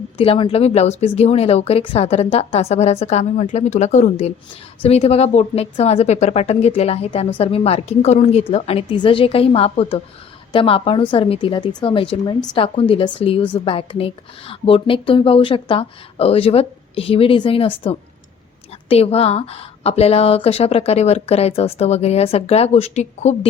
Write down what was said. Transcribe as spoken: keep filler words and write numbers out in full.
तिला म्हटलं मी blouse piece घेऊन ये लवकर, एक साधारणतः तासाभराचं काम आहे म्हटलं, मी तुला करून देईल. सो मी इथे बघा बोटनेकचं माझं पेपर पॅटर्न घेतलेलं आहे, त्यानुसार मी मार्किंग करून घेतलं आणि तिचं जे काही माप होतं त्या मापानुसार मी तिला तिचं मेजरमेंट्स टाकून दिलं. Sleeves, back neck, boat neck तुम्ही पाहू शकता. जेव्हा हेवी डिझाईन असतं तेव्हा आपल्याला कशा प्रकारे वर्क करायचं असतं वगैरे या सगळ्या गोष्टी खूप.